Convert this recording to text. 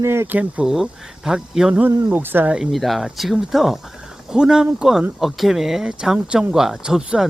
캠프 박연훈 목사입니다. 지금부터 호남권 어캠의 장점과 접수한